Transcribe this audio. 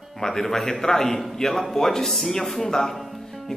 A madeira vai retrair e ela pode sim afundar.